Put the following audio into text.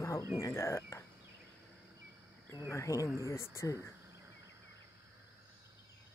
Holding it up. And my hand is too.